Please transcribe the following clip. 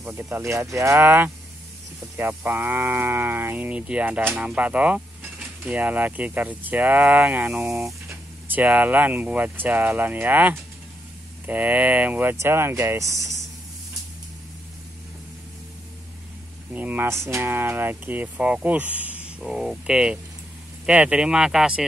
Coba kita lihat ya seperti apa. Ini dia, ada nampak toh. Dia lagi kerja nganu jalan, buat jalan ya. Oke, buat jalan guys. Ini masnya lagi fokus. Oke, terima kasih.